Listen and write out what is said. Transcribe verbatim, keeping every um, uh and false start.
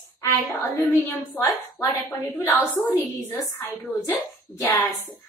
And aluminium foil, what happened? It will also releases hydrogen gas.